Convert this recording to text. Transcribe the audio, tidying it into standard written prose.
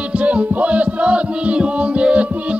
O estradni umjetniče.